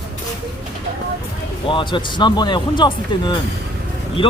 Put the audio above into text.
와, 제가 지난번에 혼자 왔을 때는 이런.